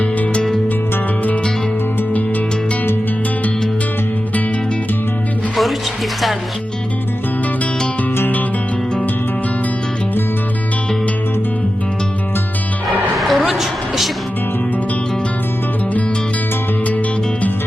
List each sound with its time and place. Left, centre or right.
0.0 s music: left
13.1 s music: centre
13.5 s a sound: centre